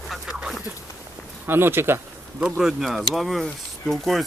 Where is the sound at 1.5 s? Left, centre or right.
Right.